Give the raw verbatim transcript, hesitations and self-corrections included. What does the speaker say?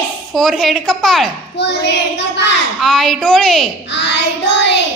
Forehead कपाळ. Forehead कपाळ. I डोळे. आय डोळे.